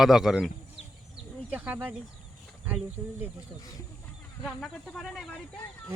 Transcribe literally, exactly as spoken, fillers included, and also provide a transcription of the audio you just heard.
দাওয়া করেন? ওই তো খাবার দিই, আলু শুনে দিতে সব। রান্না করতে পারেন এই বাড়িতে?